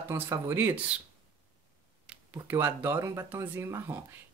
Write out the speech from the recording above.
Batons favoritos, porque eu adoro um batonzinho marrom.